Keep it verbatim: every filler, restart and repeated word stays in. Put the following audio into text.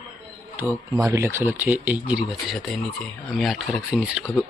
তো মার্বেল লাগছিল হচ্ছে এই গিরিবাজের সাথে নিচে আমি আটকে রাখছি নিচের খোপে।